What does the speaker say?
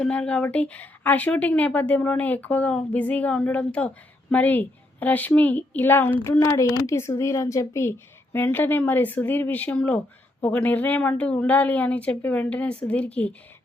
ఉన్నారు కాబట్టి ఆ షూటింగ్ నేపథ్యంలోనే ఎక్కువగా బిజీగా ఉండడంతో మరి రష్మి ఇలా ఉంటున్నాడు ఏంటి సుధీర్ అని చెప్పి వెంటనే మరి సుధీర్ విషయంలో ఒక నిర్ణయం అంటూ ఉండాలి అని చెప్పి వెంటనే సుధీర్కి.